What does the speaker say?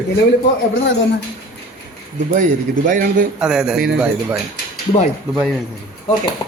നിലവിലിപ്പോൾ എവിടെ നിന്നാണ് വന്നത്? ദുബായ് ആയിരിക്കും. ദുബായിലാണിത്. അതെ, Dubai, Dubai. Dubai. Dubai. Okay.